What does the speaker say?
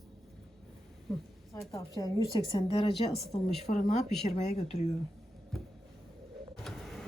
Tavsiyen 180 derece ısıtılmış fırına pişirmeye götürüyorum.